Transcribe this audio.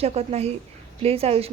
शकत नाही. प्लीज आयुष.